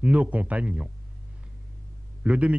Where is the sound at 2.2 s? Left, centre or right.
Right.